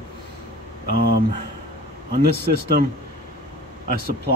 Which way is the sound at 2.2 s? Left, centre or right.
Right.